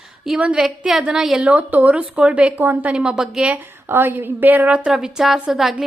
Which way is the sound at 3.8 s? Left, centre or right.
Right.